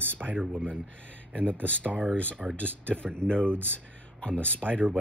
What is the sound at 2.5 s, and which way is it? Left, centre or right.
Speech, left.